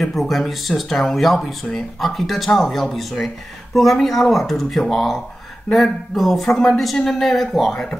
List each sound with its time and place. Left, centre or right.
0.0 s speech: centre